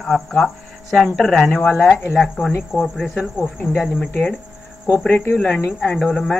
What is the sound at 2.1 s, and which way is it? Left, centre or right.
Speech, centre.